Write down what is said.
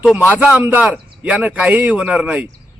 तो माझा आमदार, यानं काहीही होणार नाही.